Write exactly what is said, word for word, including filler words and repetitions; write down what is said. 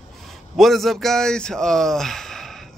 What is up, guys? Uh,